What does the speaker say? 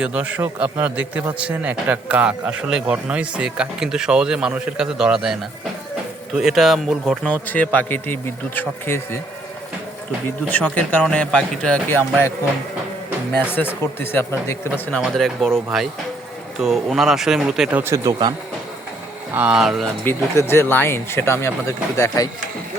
প্রিয় দর্শক, আপনারা দেখতে পাচ্ছেন একটা কাক। আসলে ঘটনা হয়েছে, কাক কিন্তু সহজে মানুষের কাছে ধরা দেয় না। তো এটা মূল ঘটনা হচ্ছে পাখিটি বিদ্যুৎ শক খেয়েছে। তো বিদ্যুৎ শকের কারণে পাখিটাকে আমরা এখন ম্যাসেজ করতেছি। আপনারা দেখতে পাচ্ছেন আমাদের এক বড় ভাই, তো ওনার আসলে মূলত এটা হচ্ছে দোকান। আর বিদ্যুতের যে লাইন সেটা আমি আপনাদেরকে একটু দেখাই।